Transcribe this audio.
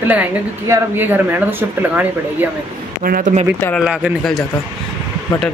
लगाएंगे, क्योंकि यार अब ये घर में है ना तो शिफ्ट लगानी पड़ेगी हमें, वरना तो मैं भी ताला लगा कर निकल जाता। बट अब।